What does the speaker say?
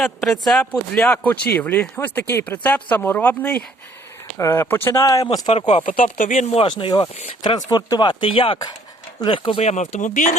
Прицепу для кочівлі. Ось такий прицеп саморобний. Починаємо з фаркопу. Тобто він можна його транспортувати як легковим автомобілем.